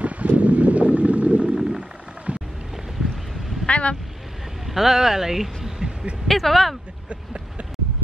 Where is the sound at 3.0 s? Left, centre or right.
Centre.